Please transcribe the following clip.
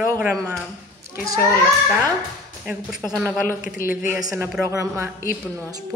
Πρόγραμμα και σε όλα αυτά. Εγώ προσπαθώ να βάλω και τη Λυδία σε ένα πρόγραμμα ύπνου, ας πούμε.